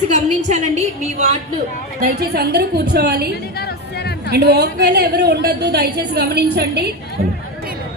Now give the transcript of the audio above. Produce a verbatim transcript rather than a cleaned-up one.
గమనించాలండి, మీ వార్డులు దయచేసి అందరూ కూర్చోవాలి. అండ్ వాక్ వేలో ఎవరు ఉండొద్దు, దయచేసి గమనించండి.